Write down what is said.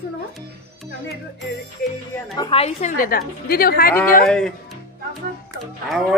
হাই দিছে নি দেউতা? দি দিয়ক, হাই দি দিয়ক। Hi. How